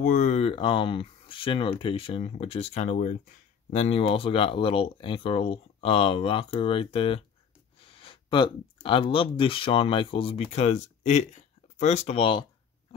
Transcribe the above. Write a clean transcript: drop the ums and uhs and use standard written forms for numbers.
Forward shin rotation, which is kind of weird. And then you also got a little ankle rocker right there. But I love this Shawn Michaels because it, first of all,